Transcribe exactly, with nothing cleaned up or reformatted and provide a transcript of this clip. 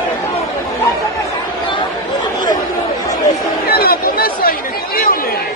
Έλα, από μέσα είναι, τελείωνε.